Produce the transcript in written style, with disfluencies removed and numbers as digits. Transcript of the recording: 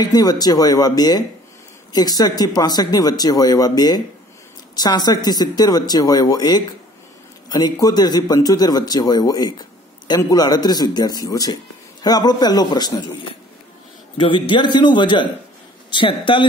60ની વચ્ચે હોય એવા 2, 61થી 65ની વચ્ચે હોય એવા 2, 66થી 70 વચ્ચે હોય એવો 1 અને 71થી 75 વચ્ચે હોય એવો 1, એમ કુલ 38 વિદ્યાર્થીઓ છે. હવે આપણો પહેલો પ્રશ્ન જોઈએ. જો વિદ્યાર્થીનું વજન 46.